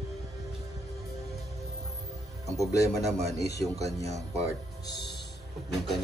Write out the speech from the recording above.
Ang problema naman is yung kanyang parts. Yung kanyang